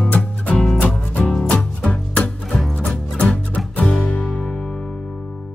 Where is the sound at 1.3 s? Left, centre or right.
Centre.